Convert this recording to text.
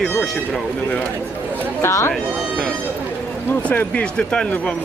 Гроші брав нелегально. Так? Кишені, так. Ну, це більш детально вам.